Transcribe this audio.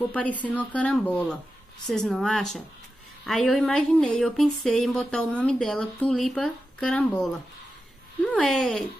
Ficou parecendo uma carambola. Vocês não acham? Aí eu imaginei, eu pensei em botar o nome dela, Tulipa Carambola. Não é.